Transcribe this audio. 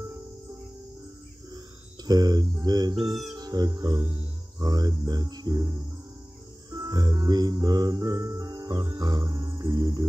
10 minutes ago I met you, and we murmured, how do you do?